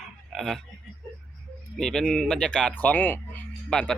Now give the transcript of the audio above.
นี่เป็นบรรยากาศของบ้านประ